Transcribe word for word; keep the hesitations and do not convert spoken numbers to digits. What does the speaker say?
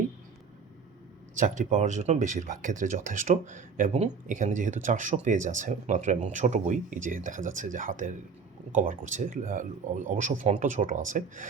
চাকরি পাওয়ার জন্য বেশিরভাগ ক্ষেত্রে যথেষ্ট। এবং এখানে যেহেতু চারশো পেজ আছে মাত্র এবং ছোট বই, এই যে দেখা যাচ্ছে যে হাতের কভার করছে, অবশ্য ফন্টও ছোট আছে।